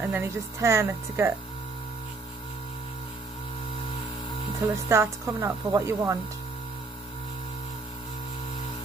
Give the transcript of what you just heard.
And then you just turn it to get until it starts coming out for what you want.